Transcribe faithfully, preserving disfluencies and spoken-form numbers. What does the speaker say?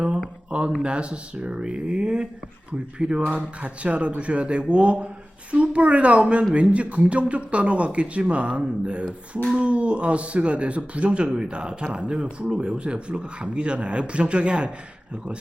Unnecessary, 불필요한 같이 알아두셔야 되고 super에 나오면 왠지 긍정적 단어 같겠지만 네, fluous가 돼서 부정적입니다. 잘 안 되면 flu 외우세요. flu가 감기잖아요. 아유, 부정적이야. 그거.